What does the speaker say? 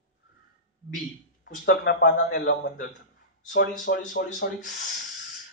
બી, પુસ્તકના પાનાને લંબ અંદર તરફ. Sorry, sorry, sorry, sorry.